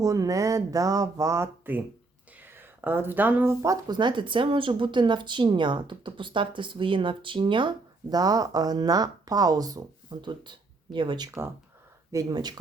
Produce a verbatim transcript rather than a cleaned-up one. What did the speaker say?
Не давати. Е, В даному випадку, знаєте, це може бути навчання. Тобто поставте свої навчання, да, е, на паузу. Тут дівчинка, відьмочка.